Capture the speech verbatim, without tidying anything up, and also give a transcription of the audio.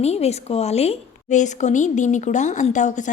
వేసుకోవాలి. వేసుకొని దీన్ని కూడా అంతా ఒకసారి.